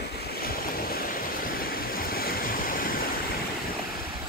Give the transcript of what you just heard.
(no speech)